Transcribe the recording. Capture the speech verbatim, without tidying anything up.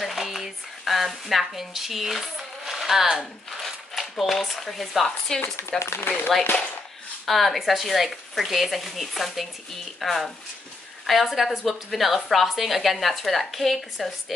Of these um, mac and cheese um, bowls for his box too, just because that's what he really likes. Um, especially like for days that he needs something to eat. Um, I also got this whipped vanilla frosting. Again, that's for that cake, so stay.